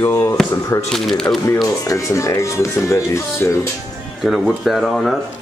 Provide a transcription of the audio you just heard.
Some protein and oatmeal and some eggs with some veggies. So gonna whip that on up.